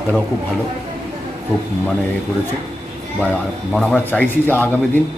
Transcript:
তারাও খুব ভালো, খুব মানে এ করেছে বা মানে আমরা চাইছি যে আগামী দিন।